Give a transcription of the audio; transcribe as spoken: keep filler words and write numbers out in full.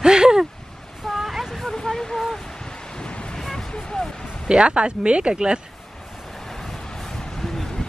Far, altså får du hurtigt på. Det er faktisk mega glat.